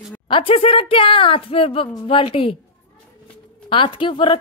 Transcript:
अच्छे से रख के आ हाथ पे बाल्टी, हाथ के ऊपर रख।